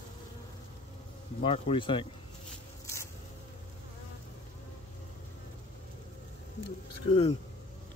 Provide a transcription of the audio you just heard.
Mark, what do you think? Looks good.